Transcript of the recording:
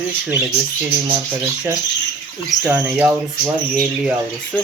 Şöyle göstereyim arkadaşlar. 3 tane yavrusu var. Yerli yavrusu.